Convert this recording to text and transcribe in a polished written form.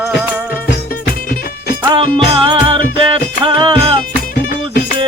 আমার ব্যথা বুঝবে।